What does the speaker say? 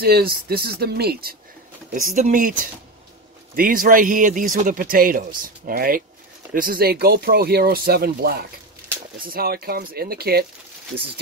This is the meat. This is the meat. These right here, these were the potatoes, all right? This is a GoPro Hero7 Black. This is how it comes in the kit. This is